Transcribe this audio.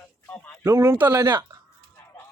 ลุงต้นอะไรเนี่ย